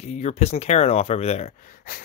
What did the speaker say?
You're pissing Karen off over there.